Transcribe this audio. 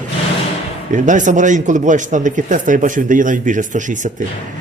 І навіть самурай інколи буває, що там такі тести, я бачу, він дає навіть більше 160.